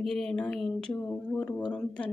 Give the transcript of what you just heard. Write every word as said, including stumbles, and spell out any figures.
என்று ஒவ்வொருவரும்.